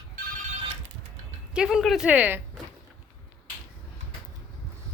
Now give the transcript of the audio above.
কে phone করেছে?